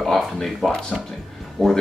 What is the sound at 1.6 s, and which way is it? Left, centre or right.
Speech, centre.